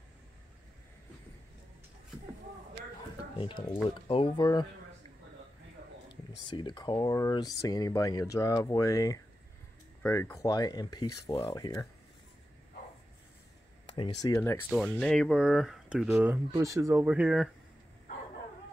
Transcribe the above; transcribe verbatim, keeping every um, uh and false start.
You can look over. You can see the cars, see anybody in your driveway. Very quiet and peaceful out here. And you see your next door neighbor through the bushes over here.